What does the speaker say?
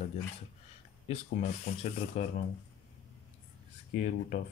Answer. इसको मैं consider कर रहा हूँ square root of.